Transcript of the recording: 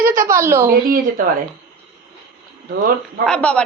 যেতে পারলো। বেরিয়ে যেতে পারে। ধর। আর বাবা।